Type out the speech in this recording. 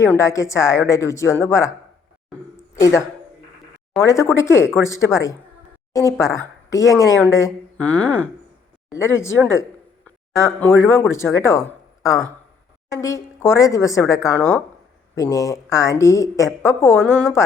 ഉണ്ടാക്കിയ ചായയുടെ രുചി ഒന്ന് പറ. ഇതാ മോളിത് കുടിക്കേ, കുടിച്ചിട്ട് പറയും. ഇനി പറ, ടീ എങ്ങനെയുണ്ട്? നല്ല രുചിയുണ്ട്. ആ, മുഴുവൻ കുടിച്ചോ കേട്ടോ. ആ ആൻറ്റി കുറേ ദിവസം ഇവിടെ കാണുമോ? പിന്നെ ആൻറ്റി എപ്പോൾ പോകുന്നു?